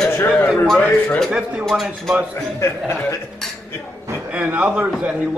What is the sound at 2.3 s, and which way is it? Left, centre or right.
Speech, left.